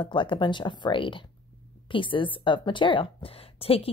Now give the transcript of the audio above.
Look like a bunch of frayed pieces of material. Taking